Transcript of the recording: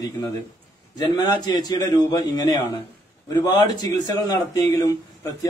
ഇരിക്കുന്നത്. ജന്മനാ ചേച്ചിയുടെ രൂപം ഇങ്ങനെയാണ്. ഒരുപാട് ചികിത്സകൾ നടത്തിയെങ്കിലും.